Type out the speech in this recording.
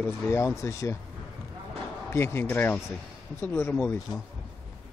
Rozwijającej się, pięknie grającej. No co dużo mówić, no.